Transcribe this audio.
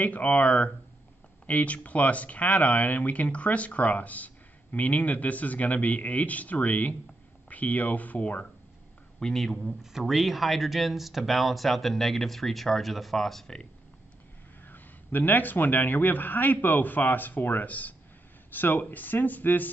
Take our H plus cation and we can crisscross, meaning that this is going to be H3PO4. We need 3 hydrogens to balance out the -3 charge of the phosphate. The next one down here, we have hypophosphorus. So since this